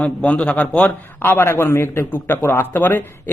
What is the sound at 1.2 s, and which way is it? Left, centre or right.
A man's voice, left.